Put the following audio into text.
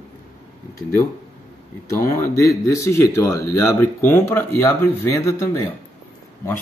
Entendeu? Então é desse jeito, ó, ele abre compra e abre venda também, ó.